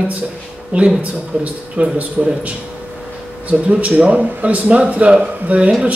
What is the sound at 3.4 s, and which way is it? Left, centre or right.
Speech, right.